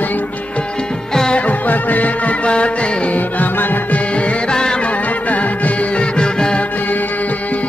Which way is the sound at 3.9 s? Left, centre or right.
Left.